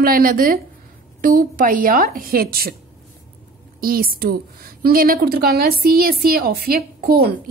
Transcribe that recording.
என்னது? 2 pi r h is to. இங்க என்ன கொடுத்துருக்காங்க? CSA of a cone.